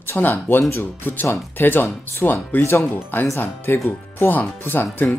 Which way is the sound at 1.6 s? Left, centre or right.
Left.